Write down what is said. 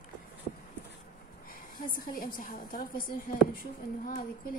هسه خلي امسح هذا الطرف، بس احنا نشوف انه هذه كلها.